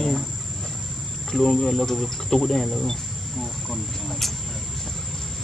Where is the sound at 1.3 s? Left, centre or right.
Centre.